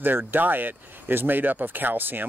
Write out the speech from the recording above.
Their diet is made up of calcium.